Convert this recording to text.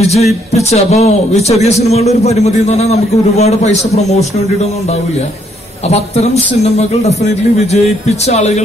വിജയിപ്പിച്ച, അപ്പോ ഈ ചെറിയ സിനിമകളുടെ ഒരു പരിമിതി എന്ന് പറഞ്ഞാൽ നമുക്ക് ഒരുപാട് പൈസ പ്രൊമോഷന് വേണ്ടിയിട്ടൊന്നും ഉണ്ടാവില്ല. അപ്പൊ അത്തരം സിനിമകൾ ഡെഫിനറ്റ്ലി വിജയിപ്പിച്ച ആളുകൾ.